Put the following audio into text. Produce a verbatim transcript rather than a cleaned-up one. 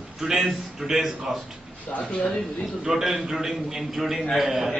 Today's today's cost. Total including including. Uh,